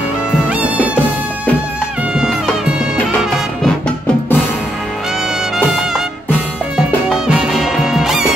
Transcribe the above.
(no speech)